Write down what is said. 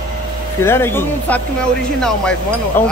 Filé, neguinho? Todo mundo sabe que não é original, mas, mano,